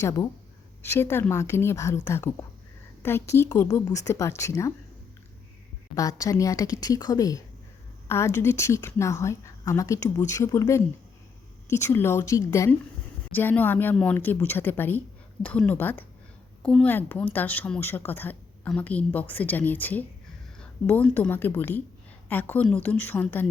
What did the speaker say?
যাব, সে তার মাকে নিয়ে ভালো থাকুক। তাই কি করব বুঝতে পারছি না। বাচ্চা নেওয়াটা কি ঠিক হবে? আর যদি ঠিক না হয় আমাকে একটু বুঝিয়ে বলবেন? কিছু লজিক দেন যেন আমি আর মনকে বুঝাতে পারি। ধন্যবাদ। কোনো এক বোন তার সমস্যার কথা আমাকে ইনবক্সে জানিয়েছে। বোন, তোমাকে বলি, এখন নতুন সন্তান।